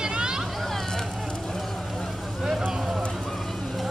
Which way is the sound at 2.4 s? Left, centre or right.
Centre.